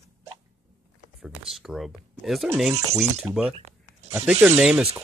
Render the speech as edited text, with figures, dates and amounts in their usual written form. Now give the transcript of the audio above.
Freaking scrub. Is their name Queen Tuba? I think their name is.